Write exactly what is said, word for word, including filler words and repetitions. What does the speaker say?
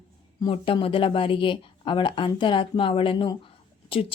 ಮೊಟ್ಟ ಮೊದಲ ಬಾರಿಗೆ ಅವಳ ಅಂತರಾತ್ಮ ಅವಳನ್ನು ಚುಚ್ಚಿ.